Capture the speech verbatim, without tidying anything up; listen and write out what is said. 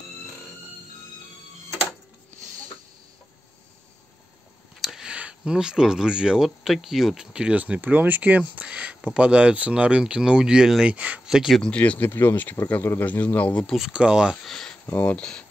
Ну что ж, друзья, вот такие вот интересные пленочки попадаются на рынке на Удельной. Такие вот интересные пленочки, про которые даже не знал, выпускала вот.